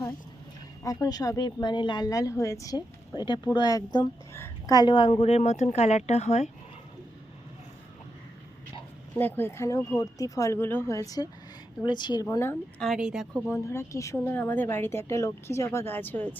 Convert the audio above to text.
হয়। এখন সবে মানে লাল লাল হয়েছে, এটা পুরো একদম কালো আঙ্গুরের মতন কালারটা হয়। দেখো এখানেও ভর্তি ফলগুলো হয়েছে, এগুলো ছিঁড়বো না। আর এই দেখো বন্ধুরা, কি সুন্দর আমাদের বাড়িতে একটা লক্ষ্মী জবা গাছ হয়েছে।